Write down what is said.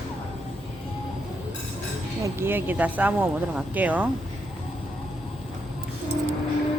여기다 싸 먹어 보도록 할게요.